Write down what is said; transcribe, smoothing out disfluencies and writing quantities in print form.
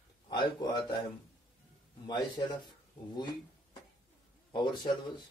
आई को आता है my self, we, ourselves.